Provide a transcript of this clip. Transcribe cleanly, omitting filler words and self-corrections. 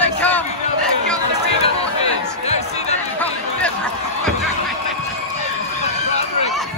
They come! There come the reinforcements!